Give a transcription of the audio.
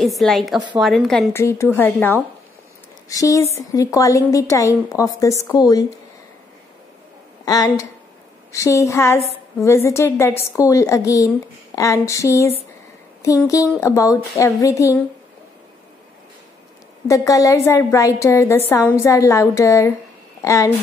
Is like a foreign country to her now. She is recalling the time of the school and she has visited that school again and she is thinking about everything. The colors are brighter, the sounds are louder, and